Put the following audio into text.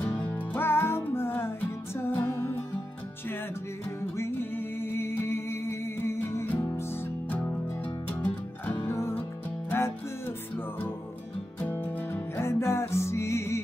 While my guitar gently weeps, I look at the floor and I see.